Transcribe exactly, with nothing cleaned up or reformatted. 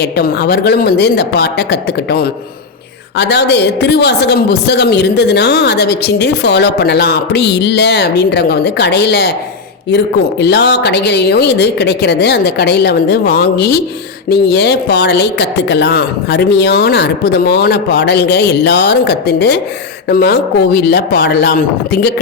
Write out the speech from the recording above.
அவர்களும் வந்து இந்த பாட்டை கற்றுக்கிட்டோம். அதாவது திருவாசகம் புஸ்தகம் இருந்ததுன்னா அதை வச்சுட்டு ஃபாலோ பண்ணலாம். அப்படி இல்லை அப்படின்றவங்க வந்து கடையில் இருக்கும், எல்லா கடைகளிலும் இது கிடைக்கிறது. அந்த கடையில் வந்து வாங்கி நீங்கள் பாடலை கற்றுக்கலாம். அருமையான அற்புதமான பாடல்கள், எல்லாரும் கற்றுண்டு நம்ம கோவிலில் பாடலாம். திங்க.